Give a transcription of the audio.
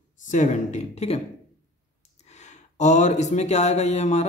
17, ठीक है। और इसमें क्या आएगा, ये हमारा।